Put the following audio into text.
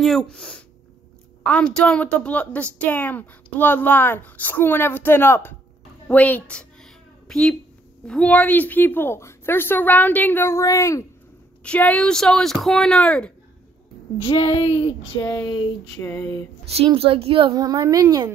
You. I'm done with this damn bloodline screwing everything up. Wait. Who are these people? They're surrounding the ring. Jey Uso is cornered. J, J, J. Seems like you have met my minions.